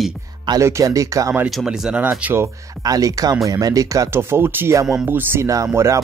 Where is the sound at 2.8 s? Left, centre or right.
Right.